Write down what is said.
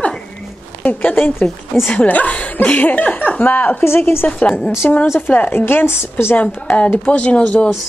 Ka ten truki, N sa fla. Ma kuze ki N sa fla? Sima nu sa fla, gentis, pur izénplu, dipôs di nos dôs.